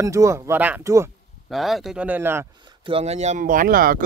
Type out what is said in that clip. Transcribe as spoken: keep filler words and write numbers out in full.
Chua và đạm chua. Đấy, thế cho nên là thường anh em bón là.